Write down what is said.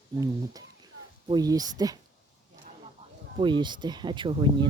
От. Поїсти. Поїсти. А чого ні?